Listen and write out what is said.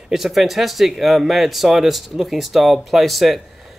It's a fantastic mad scientist looking style playset.